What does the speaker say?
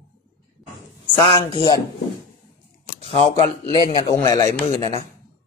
สร้างเขื่อน เขาก็เล่นกันองค์หลายๆหมื่นนะ